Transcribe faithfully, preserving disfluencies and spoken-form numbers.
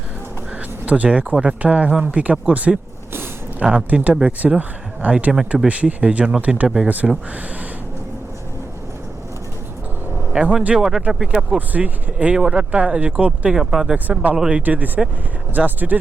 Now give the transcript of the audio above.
তো যাই হোক, অর্ডারটা এখন পিক আপ করছি। আর তিনটা ব্যাগ ছিল, আইটেম একটু বেশি, এই জন্য তিনটা ব্যাগ ছিল। এখন যে অর্ডারটা পিক আপ করছি, এই অর্ডারটা এই যে কোপ থেকে আপনারা দেখছেন ভালো রেটে দিছে, জাস্ট ইটে।